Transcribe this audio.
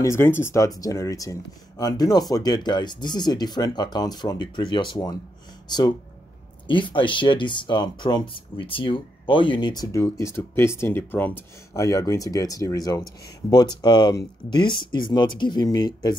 And it's going to start generating. And do not forget, guys, this is a different account from the previous one. So if I share this prompt with you, all you need to do is to paste in the prompt and you are going to get the result. But this is not giving me